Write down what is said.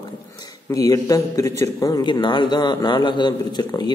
இங்கே 8ஆக பிரிச்சிருக்கோம், இங்கே 4ஆக தான் பிரிச்சிருக்கோம்.